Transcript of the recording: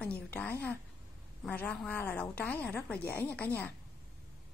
Là nhiều trái ha. Mà ra hoa là đậu trái là rất là dễ nha cả nhà.